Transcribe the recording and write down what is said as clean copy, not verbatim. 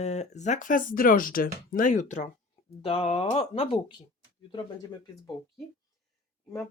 Zakwas z drożdży na jutro. Na bułki. Jutro będziemy piec bułki. I ma